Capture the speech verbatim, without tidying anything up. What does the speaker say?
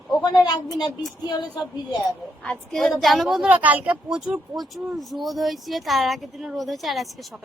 ওখানে রাখবি না, বৃষ্টি হলে সব ভিজে যাবে। আজকে জানো বন্ধুরা, কালকে প্রচুর প্রচুর রোদ হয়েছে, তার আগের দিনও রোদ হয়েছে, আর আজকে সকাল।